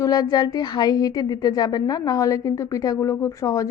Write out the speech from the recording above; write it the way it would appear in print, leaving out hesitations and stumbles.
চুলার জালটি হাই হিটে দিতে যাবেন না, না হলে কিন্তু পিঠাগুলো খুব সহজে।